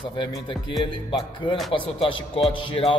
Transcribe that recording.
Essa ferramenta aqui é bacana para soltar chicote geral.